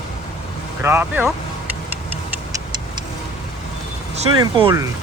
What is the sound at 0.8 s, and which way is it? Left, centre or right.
Speech, centre.